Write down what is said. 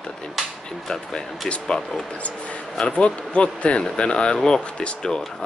That in that way, and this part opens. And what then when I lock this door?